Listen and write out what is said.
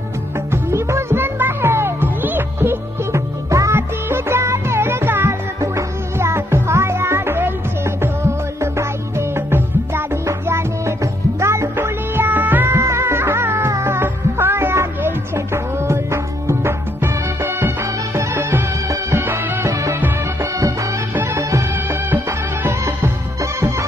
কি বুঝবেন বাহে? দাদি জানের গাল ফুলিয়া হয়া গেছে ঢোল ভাইরে, দাদি জানের গাল ফুলিয়া হয়া গেছে ঢোল।